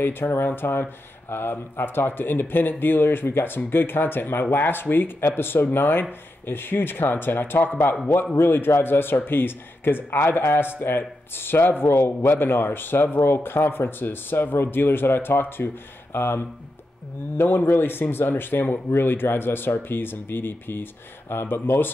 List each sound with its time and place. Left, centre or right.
0.0 s speech: left
17.5 s speech: left